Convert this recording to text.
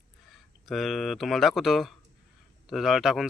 तर तुम्हाला दाखवतो. तर जाळ टाकून.